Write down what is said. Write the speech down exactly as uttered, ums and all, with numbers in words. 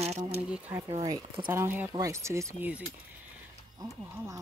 I don't want to get copyright because I don't have rights to this music. Oh, hold on.